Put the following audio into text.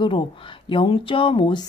0.5